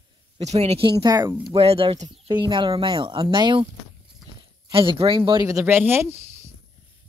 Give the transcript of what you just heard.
Between a king parrot, whether it's a female or a male. A male has a green body with a red head.